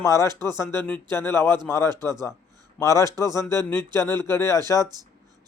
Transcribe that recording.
महाराष्ट्र संध्या news channel, आवाज महाराष्ट्राचा. महाराष्ट्र संध्या news चॅनेलकडे अशाच.